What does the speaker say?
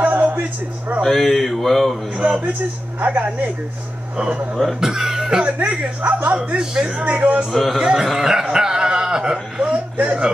Got no bitches. Hey, Welvin. You got bitches? I got niggas. Oh, what? I got niggas. I'm out this bitch nigga on some. Yeah. Fuck that.